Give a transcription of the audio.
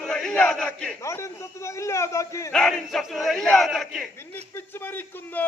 ഇല്ലാതാക്കി. നാടിൻ സ്വസ്ഥത ഇല്ലാതാക്കി. നാടിൻ ശത്രുത ഇല്ലാതാക്കി. ഭിന്നിപ്പിച്ച് ഭരിക്കുന്ന.